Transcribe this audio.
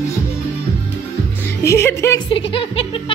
ये देख।